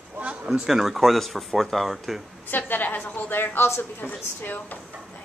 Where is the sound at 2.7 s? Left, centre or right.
Left.